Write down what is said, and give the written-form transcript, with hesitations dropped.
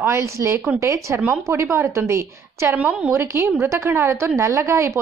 Oils లేకుంటే చర్మం పొడిబారుతుంది. చర్మం మురికి మృత కణాలతో నల్లగా అయిపోతుంది.